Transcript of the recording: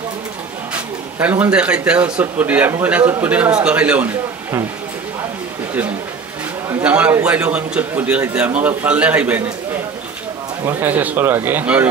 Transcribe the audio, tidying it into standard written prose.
তাইন কইন যে খাইতে চটপটি, আমি কই না চটপটি না, ফুচকা খাইলে অনেক। বুঝছেন? কিন্তু আমার আব্বু আইলে কইন চটপটি খাইতে, আমি কই পারলে খাইবায় না। ওর খাই শেষ করো আগে।